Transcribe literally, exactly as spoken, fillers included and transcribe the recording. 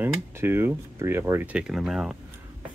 One, two, three. I've already taken them out.